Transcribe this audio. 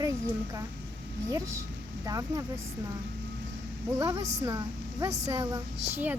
Українка. Вірш "Давня весна". Була весна, весела, щедра.